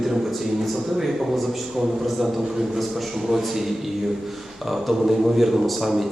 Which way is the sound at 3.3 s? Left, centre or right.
Centre.